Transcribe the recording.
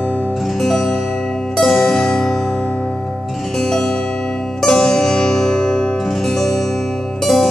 (no speech)